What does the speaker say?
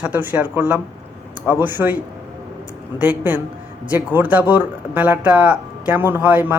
সাথেও শেয়ার করলাম। অবশ্যই দেখবেন যে ঘোড়দৌড় মেলাটা কেমন হয়।